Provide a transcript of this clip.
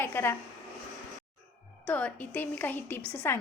करा. तर इथे मी काही टिप्स सांग.